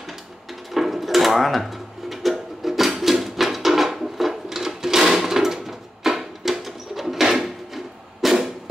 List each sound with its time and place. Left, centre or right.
0.7 s mechanisms: centre